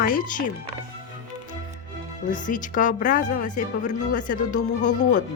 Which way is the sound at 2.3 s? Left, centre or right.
Left.